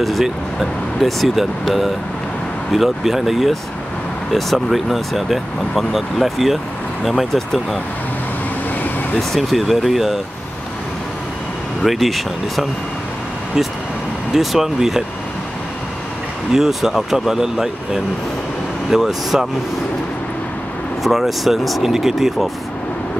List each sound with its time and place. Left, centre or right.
0.0 s speech: centre
9.3 s speech: centre
11.8 s speech: centre
14.3 s speech: centre
16.5 s speech: centre
21.0 s speech: centre